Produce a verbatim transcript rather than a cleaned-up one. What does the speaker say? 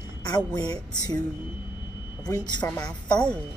I went to reach for my phone.